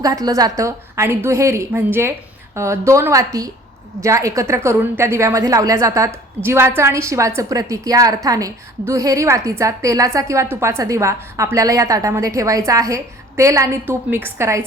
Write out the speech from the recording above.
घातलं जातं आणि दुहेरी म्हणजे दोन वाती ज्या एकत्र करून त्या दिव्यामध्ये लावल्या जातात. जीवाचं आणि शिवाचं प्रतीक या अर्थाने दुहेरी वातीचा तेलाचा किंवा तुपाचा दिवा आपल्याला या ताटामध्ये ठेवायचा आहे. तेल आणि तूप मिक्स करायचं.